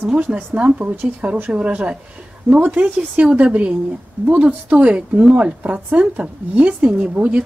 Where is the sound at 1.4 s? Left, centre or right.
Right.